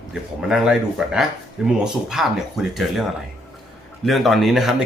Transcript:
เดี๋ยวผมมานั่งไล่ดูก่อนนะในมุมของสุขภาพเนี่ยคุณจะเจอเรื่องอะไร เรื่องตอนนี้นะครับใน